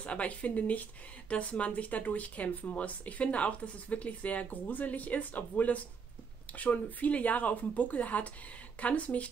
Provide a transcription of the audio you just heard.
Aber ich finde nicht, dass man sich da durchkämpfen muss. Ich finde auch, dass es wirklich sehr gruselig ist, obwohl es schon viele Jahre auf dem Buckel hat, kann es mich